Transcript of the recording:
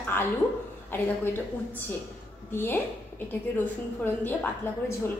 আলু, আর এই দেখো এটা উচ্ছে দিয়ে এটাকে রসুন ফোড়ন দিয়ে পাতলা করে ঝোল।